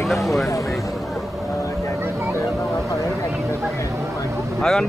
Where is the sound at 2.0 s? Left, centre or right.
Right.